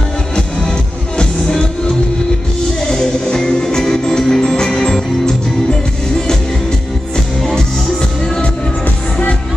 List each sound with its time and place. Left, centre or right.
2.9 s music: centre